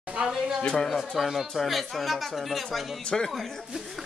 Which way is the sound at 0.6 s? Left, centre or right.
Left.